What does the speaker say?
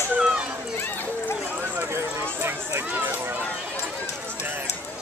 I go to these things like, you know,